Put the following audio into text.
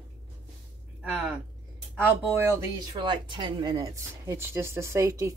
I'll boil these for like 10 minutes. It's just a safety